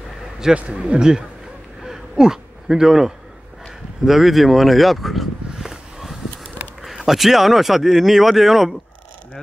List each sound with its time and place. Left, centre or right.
0.6 s a man's voice: right
1.9 s a sound: centre
4.0 s speech: centre